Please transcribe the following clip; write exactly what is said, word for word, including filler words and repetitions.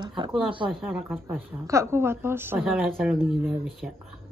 Aku ora poso, ora kuat poso. Gak kuat poso. Poso lah telung dina wis ya.